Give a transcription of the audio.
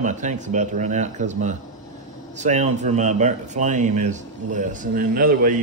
My tank's about to run out because my sound for my flame is less. And then another way you